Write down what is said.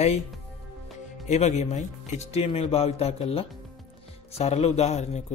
ඇයි? ඒ වගේමයි HTML භාවිතා කරලා සරල උදාහරණයකුත්.